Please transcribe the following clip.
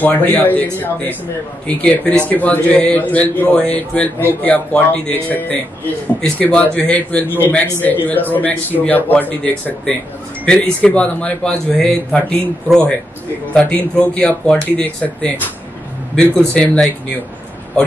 Quality आप देख सकते हैं, ठीक है। फिर इसके बाद जो है 12 प्रो है, 12 प्रो की आप क्वालिटी देख सकते हैं। इसके बाद जो है 12 प्रो मैक्स है, 12 प्रो मैक्स की भी आप क्वालिटी देख सकते हैं। फिर इसके बाद हमारे पास जो है 13 प्रो है, 13 प्रो की आप क्वालिटी देख सकते हैं, बिल्कुल same like new. और।